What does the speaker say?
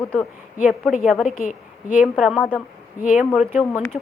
ఎప్పుడు ఎవరికి ఏం ప్రమాదం, ఏం మృత్యు ముంచు.